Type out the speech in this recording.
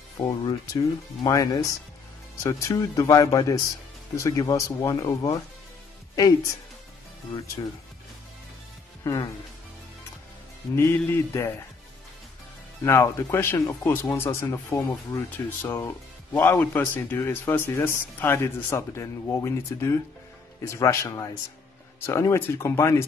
4 root 2 minus, so 2 divided by this, this will give us 1 over 8 root 2. Nearly there. Now, the question, of course, wants us in the form of root 2. So what I would personally do is, firstly, let's tidy this up, and then what we need to do is rationalize. So only way to combine these